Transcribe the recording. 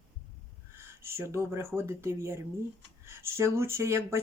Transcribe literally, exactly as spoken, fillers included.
Що добре ходити в ярмі, ще лучше, як.